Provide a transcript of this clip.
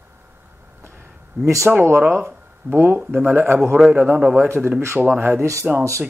Misal olaraq bu, deməli, Əbu Hüreyrədən rəvayət edilmiş olan hədisdir, hansı